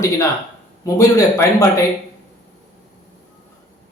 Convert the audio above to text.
பார்த்தீங்கன்னா மொபைலுடைய பயன்பாட்டை.